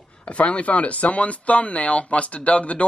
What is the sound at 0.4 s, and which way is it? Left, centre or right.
Speech, left.